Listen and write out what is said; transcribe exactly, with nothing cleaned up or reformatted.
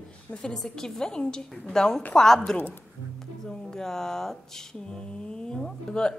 Minha filha, isso aqui vende. Dá um quadro. Fazer um gatinho. Agora,